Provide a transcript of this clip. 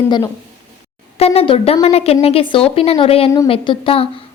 ಎಂದನು. ತನ್ನ ದೊಡ್ಡಮ್ಮನ ಕೆನ್ನೆಗೆ ಸೋಪಿನ ನೊರೆಯನ್ನು ಮೆತ್ತುತ್ತಾ.